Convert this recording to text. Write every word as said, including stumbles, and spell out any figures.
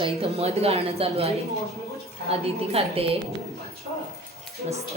इथं मध गाळणं चालू आहे. आदिती खाते मस्त.